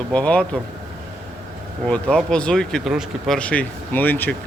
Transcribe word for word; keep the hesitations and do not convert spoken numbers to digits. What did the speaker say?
Багато. От, а по Зойки трошки перший млинчик.